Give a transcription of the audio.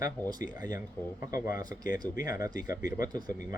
Etadahosi: Ayaṃ kho bhagavā sakkesu viharati kapilavatthusmiṃ